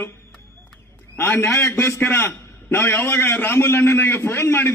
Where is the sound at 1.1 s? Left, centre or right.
Left.